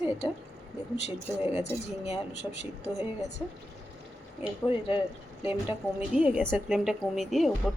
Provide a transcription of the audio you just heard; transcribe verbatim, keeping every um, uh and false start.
এটা দেখুন সিদ্ধ হয়ে গেছে, ঝিঙে আলু সব সিদ্ধ হয়ে গেছে। এরপর এটা ফ্লেমটা কমিয়ে দিয়ে, গ্যাসের ফ্লেমটা কমিয়ে দিয়ে উপর।